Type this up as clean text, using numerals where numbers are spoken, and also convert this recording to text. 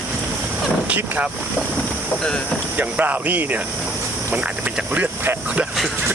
คิดครับ เออ อย่างบราวนี่เนี่ย มันอาจจะเป็นจากเลือดแพะก็ได้